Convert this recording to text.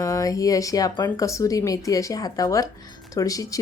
ही अशी आपण कसुरी मेथी अशी हातावर थोडीशी.